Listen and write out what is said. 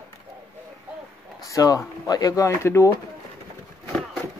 So what you're going to do,